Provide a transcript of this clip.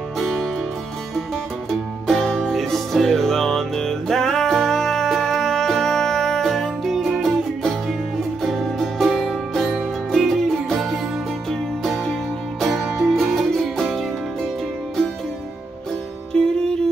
Is still on the line.